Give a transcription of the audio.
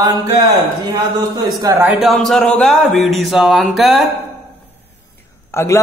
सावरकर। जी हाँ दोस्तों, इसका राइट आंसर होगा वीडी सावरकर। अगला।